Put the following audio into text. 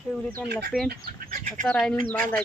ठेवली त्यांना पेंट, चराय नेऊन बांधायची.